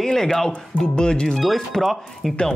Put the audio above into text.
Bem legal do Buds 2 Pro. Então,